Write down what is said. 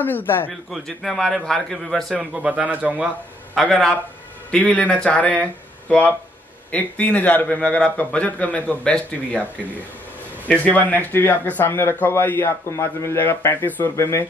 मिलता है। बिल्कुल, जितने हमारे बाहर के व्यूवर्स हैं उनको बताना चाहूंगा, अगर आप टीवी लेना चाह रहे हैं तो आप एक 3000 रुपए में, अगर आपका बजट कम है तो बेस्ट टीवी है आपके लिए। इसके बाद नेक्स्ट टीवी आपके सामने रखा हुआ है, ये आपको मात्र मिल जाएगा 3500 रुपए में।